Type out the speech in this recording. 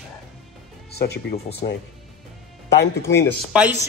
Such a beautiful snake. Time to clean the spicy.